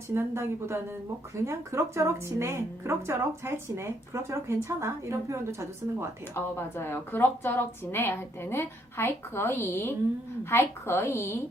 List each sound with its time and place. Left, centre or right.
0.1 s speech: right
6.3 s a woman's voice: left